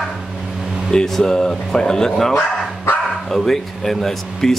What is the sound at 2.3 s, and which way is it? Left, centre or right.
Dog, left.